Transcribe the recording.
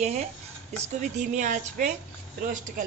है। इसको भी धीमी आंच पे रोस्ट कर।